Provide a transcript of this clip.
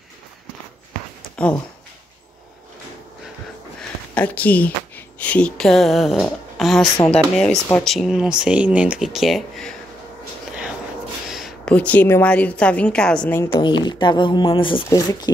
Ó. Aqui fica a ração da Mel, esse potinho, não sei nem do que que é. Porque meu marido tava em casa, né? Então ele tava arrumando essas coisas aqui.